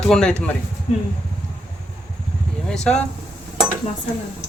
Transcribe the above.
అయితే మరి ఏమేసా? మసాలా.